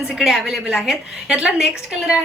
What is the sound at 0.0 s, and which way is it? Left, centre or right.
A woman's voice, centre.